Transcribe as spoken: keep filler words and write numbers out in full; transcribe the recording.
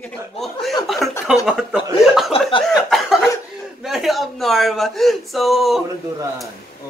Mo, parang tanga to. Very abnormal. So, Walang duraan.